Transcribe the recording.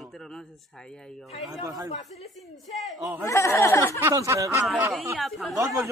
Tero no se saya yo. Hai, hai. Oh, hai, oh, tan saya ko ba.